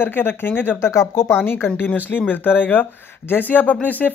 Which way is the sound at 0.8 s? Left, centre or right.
Left.